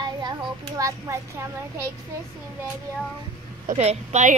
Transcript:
I hope you like my camera take fishing video. Okay, bye.